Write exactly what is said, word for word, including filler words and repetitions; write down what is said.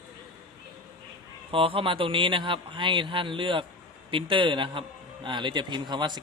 พอเข้ามาตรงนี้นะครับ ให้ท่านเลือกปรินเตอร์นะครับอ่าหรือจะพิมพ์คำว่า